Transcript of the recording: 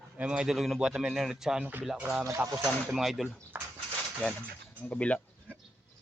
Ayan mga idol, ginubuhat namin ulit sa ano, kabila para matapos namin ito mga idol. Yan, ang kabila.